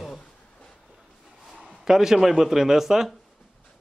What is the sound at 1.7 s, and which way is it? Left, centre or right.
Speech, centre.